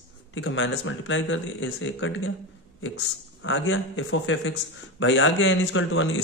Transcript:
ठीक है, minus multiply कर दिया, ए से ए कट गया, एक्स आ गया F of F x, भाई आ गया N equal to 1।